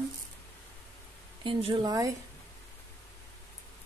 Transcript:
In July.